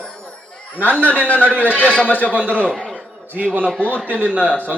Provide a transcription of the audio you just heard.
ನನ್ನ ನಿನ್ನ ನಡುವೆ ಎಷ್ಟೇ ಸಮಸ್ಯೆ ಬಂದರೂ ಜೀವನ ಪೂರ್ತಿ ನಿನ್ನ.